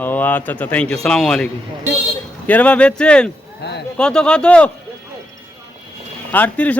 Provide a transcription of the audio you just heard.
ও আচ্ছা আচ্ছা, thank you, সালামু আলাইকুম। কে বা বেচছেন? কত কত? 38।